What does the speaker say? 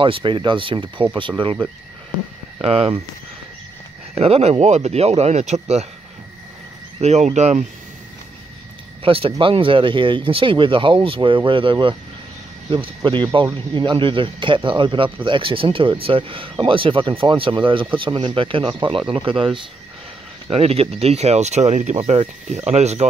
High speed, it does seem to porpoise a little bit. And I don't know why, but the old owner took the old plastic bungs out of here. You can see where the holes were, where they were, whether you bolt, you can undo the cap and open up with access into it. So I might see if I can find some of those and put some of them back in. I quite like the look of those. I need to get the decals too. I need to get my barrack. I know there's a guy.